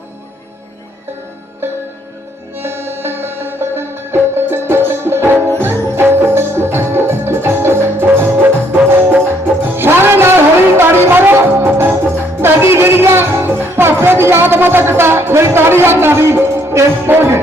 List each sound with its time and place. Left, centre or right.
1.6 s music: right